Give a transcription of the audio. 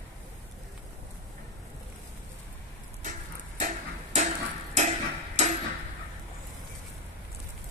(no speech)